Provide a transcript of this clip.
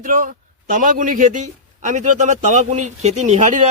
મિત્રો, તમાકુની ખેતી. આ મિત્રો, તમે તમાકુની ખેતી નિહાળી રહ્યા.